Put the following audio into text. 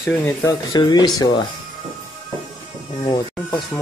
Все не так, все весело. Вот, ну, посмотрим.